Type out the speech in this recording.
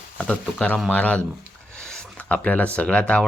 आता तुकाराम महाराज आपल्याला सगळ्यात आवड.